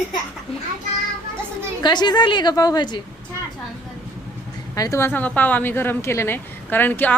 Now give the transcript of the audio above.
कशी झाली ग पावभाजी? छान. आणि तुम्हाला सांगा, पाव आम्ही गरम केले नाही, कारण की.